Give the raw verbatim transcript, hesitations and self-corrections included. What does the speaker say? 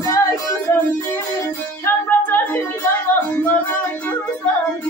Güzeldir, Kəlbəcərin yaylaqları güzeldir.